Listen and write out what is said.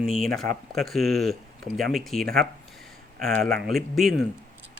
นี้นะครับ ก็คือผมย้ำอีกทีนะครับ หลังริบบิ้น